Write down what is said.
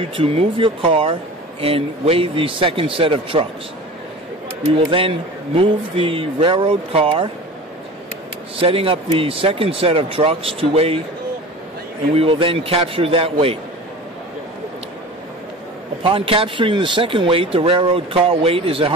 To move your car and weigh the second set of trucks. We will then move the railroad car, setting up the second set of trucks to weigh, and we will then capture that weight. Upon capturing the second weight, the railroad car weight is